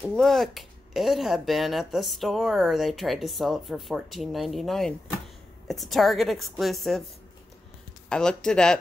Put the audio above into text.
Look, it had been at the store. They tried to sell it for $14.99. It's a Target exclusive. I looked it up.